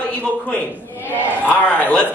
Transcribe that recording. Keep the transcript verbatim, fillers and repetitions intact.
The Evil Queen? Yes. All right, let's